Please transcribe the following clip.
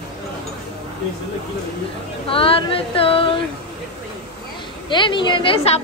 ஆர்வத்தோ ஏன் நீங்க வந்து?